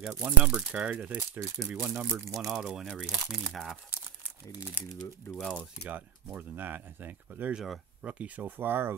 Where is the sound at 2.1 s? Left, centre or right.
Right.